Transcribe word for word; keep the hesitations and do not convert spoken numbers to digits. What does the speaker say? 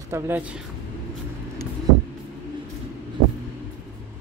Вставлять.